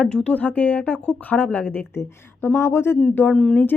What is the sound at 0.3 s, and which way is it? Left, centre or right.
A woman's voice, left.